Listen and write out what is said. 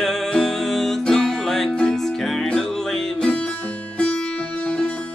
Just don't like this kind of living.